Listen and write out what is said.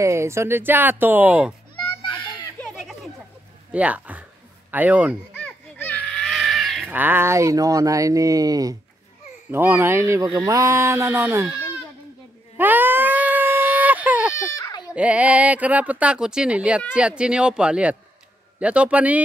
Sonde jatuh. Ya, ayon. Ai, Nona ini. Nona ini bagaimana, Nona? Kenapa takut? Sini, lihat, lihat sini Opa, lihat. Lihat Opa ni.